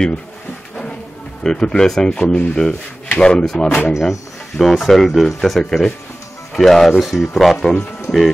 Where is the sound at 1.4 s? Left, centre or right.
Centre.